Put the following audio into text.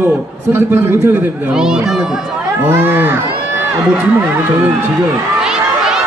선택받지 못하게 됩니다. 탈락이. 뭐 질문 안 저는 지금.